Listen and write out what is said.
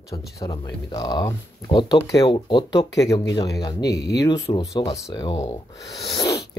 전치사란 말입니다. 어떻게 경기장에 갔니? 이루수로서 갔어요.